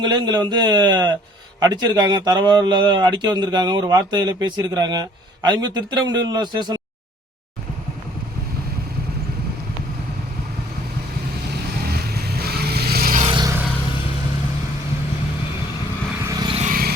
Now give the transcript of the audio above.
எங்களை வந்து அடிச்சிருக்காங்க, தரவாரில் அடிக்க வந்திருக்காங்க, ஒரு வார்த்தையில பேசியிருக்கிறாங்க. அதேமாதிரி திருத்துறைப்பூண்டியில் உள்ள ஸ்டேஷன்.